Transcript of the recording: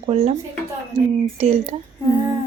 করলাম তেলটা।